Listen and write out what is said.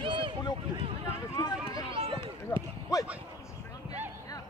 Essaie de coller au pied. Oui.